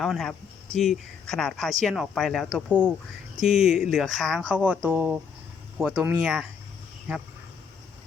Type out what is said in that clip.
นะครับ ที่ขนาด partial ออกไปแล้วตัวผู้ที่เหลือค้างเขาก็โต กว่าตัวเมีย นะครับ